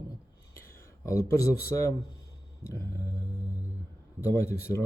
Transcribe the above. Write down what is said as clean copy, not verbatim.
Але перш за все, давайте всі.